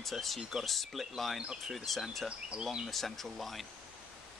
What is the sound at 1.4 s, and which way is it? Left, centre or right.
Speech, centre.